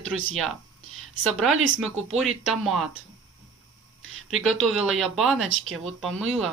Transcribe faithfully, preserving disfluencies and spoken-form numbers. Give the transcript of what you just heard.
Друзья, собрались мы купорить томат. Приготовила я баночки, вот помыла.